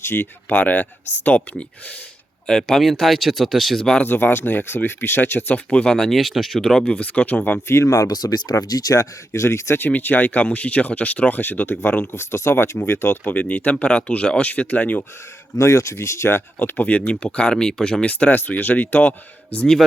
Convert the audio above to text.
Parę stopni. Pamiętajcie, co też jest bardzo ważne, jak sobie wpiszecie, co wpływa na nieśność u drobiu, wyskoczą Wam filmy albo sobie sprawdzicie. Jeżeli chcecie mieć jajka, musicie chociaż trochę się do tych warunków stosować. Mówię to o odpowiedniej temperaturze, oświetleniu, no i oczywiście odpowiednim pokarmie i poziomie stresu. Jeżeli to zniwelujecie,